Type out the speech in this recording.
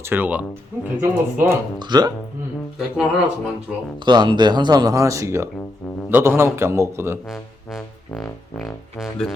재료가. 대충 먹었어. 그래? 응. 내 거 하나 더 만들어. 그건 안 돼. 한 사람당 하나씩이야. 나도 하나밖에 안 먹었거든. 내.